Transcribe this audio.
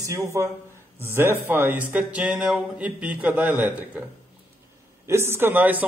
Silva, Zé Faísca Channel e Pica da Elétrica. Esses canais são